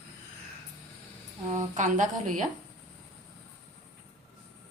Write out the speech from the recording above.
कांदा घालूया.